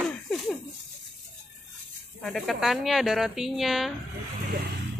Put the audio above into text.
Ada ketannya, ada rotinya.